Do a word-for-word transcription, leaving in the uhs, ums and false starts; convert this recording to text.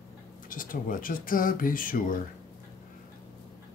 Just to what? Just to be sure.